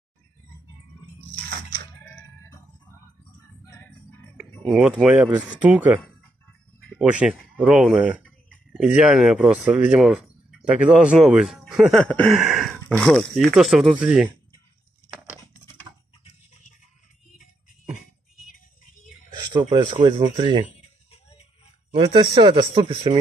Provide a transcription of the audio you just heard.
Вот моя, блядь, втулка. Очень ровная. Идеальная просто. Видимо, так и должно быть. Вот. И то, что внутри. Что происходит внутри. Ну это все, это ступица.